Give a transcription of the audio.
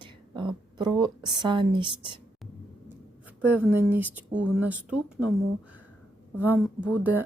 про самість. Впевненість у наступному вам буде.